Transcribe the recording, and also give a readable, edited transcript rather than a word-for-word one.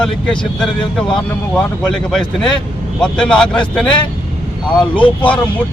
ಸಿದ್ಧರಿದೆ ಅಂತ ವಾರ್ನ್ ಕೊಡ್ಲಿಕ್ಕೆ ಬಯಸ್ತೇನೆ. ಮತ್ತೊಮ್ಮೆ ಆಗ್ರಹಿಸ್ತೇನೆ, ಆ ಲೋಫರ್.